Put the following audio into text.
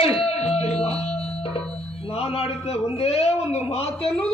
ದೇವ, ನಾನಾಡಿದ್ದ ಒಂದೇ ಒಂದು ಮಾತನ್ನು.